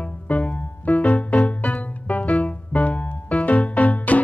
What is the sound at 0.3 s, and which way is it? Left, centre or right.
Music, left.